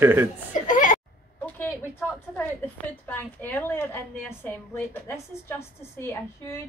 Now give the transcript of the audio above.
Good. Okay, we talked about the food bank earlier in the assembly, but this is just to say a huge